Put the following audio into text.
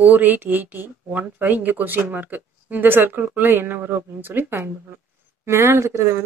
4 8 80 1 5 இங்கே question mark. இந்த சர்க்கிள்குள்ளே என்ன வரும் அப்படின்னு சொல்லி ஃபைண்ட் பண்ணணும். மேலே இருக்கிறத வந்து.